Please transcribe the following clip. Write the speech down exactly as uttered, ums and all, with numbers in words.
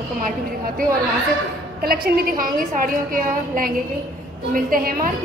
आपको मार्केट भी दिखाती हूँ और वहाँ से कलेक्शन भी दिखाऊंगी साड़ियों के और लहंगे के। तो मिलते हैं मार्केट।